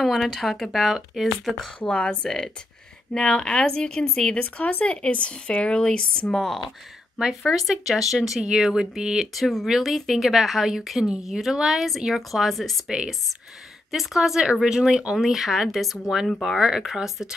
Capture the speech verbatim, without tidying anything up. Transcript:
I want to talk about is the closet. Now, as you can see, this closet is fairly small. My first suggestion to you would be to really think about how you can utilize your closet space. This closet originally only had this one bar across the